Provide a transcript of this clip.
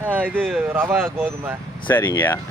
இது ரவா கோதுமை. சரிங்கய்யா.